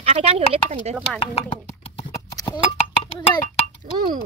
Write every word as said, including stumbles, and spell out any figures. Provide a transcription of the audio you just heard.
आखाइखौ आंनिखौ लेथ्रा नुदों।